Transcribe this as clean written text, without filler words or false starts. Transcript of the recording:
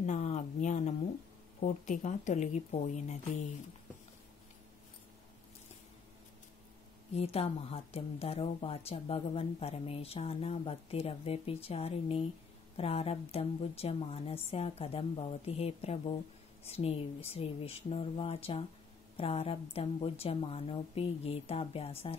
నా అజ్ఞానము పూర్తిగా తొలగిపోయినది. గీతా మహాత్యం. ధరోవాచ భగవన్ పరమేశ నా భక్తిరవ్యభిచారిణి ప్రారబ్ధం భుజ్యమానస్య కథం భవతి హే ప్రభో. శ్రీ విష్ణుర్వాచ ప్రారబ్ధం భుజ్యమానోపి గీతాభ్యాస.